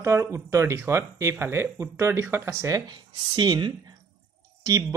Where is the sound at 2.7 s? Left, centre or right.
Right.